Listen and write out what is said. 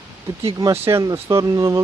Потік машин в сторону.